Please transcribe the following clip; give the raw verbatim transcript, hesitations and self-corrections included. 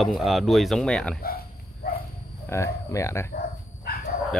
Đuôi giống mẹ này. Đây, mẹ đây.